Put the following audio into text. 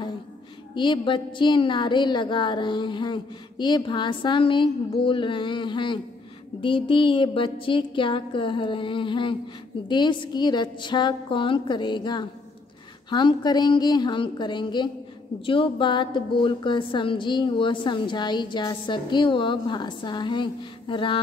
है। ये बच्चे नारे लगा रहे हैं, ये भाषा में बोल रहे हैं। दीदी, ये बच्चे क्या कह रहे हैं? देश की रक्षा कौन करेगा? हम करेंगे, हम करेंगे। जो बात बोलकर समझी वह समझाई जा सके वह भाषा है। राम।